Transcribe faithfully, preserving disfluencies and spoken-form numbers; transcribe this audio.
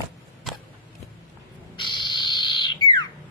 (no speech)